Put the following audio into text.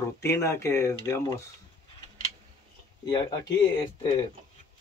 Rutina que, digamos, y aquí.